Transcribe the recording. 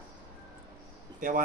แต่ว่า